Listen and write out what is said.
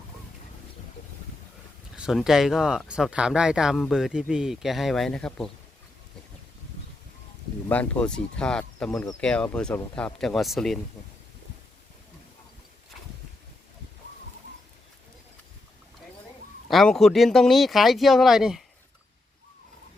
สนใจก็สอบถามได้ตามเบอร์ที่พี่แกให้ไว้นะครับผม อยู่บ้านโพสีธาตุตำบลเกาะแก้วอำเภอสำโรงทาบจังหวัดสุรินทร์ เอามาขุดดินตรงนี้ขายเที่ยวเท่าไหร่นี่